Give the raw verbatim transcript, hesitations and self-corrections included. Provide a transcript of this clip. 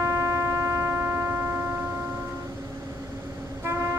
(no speech)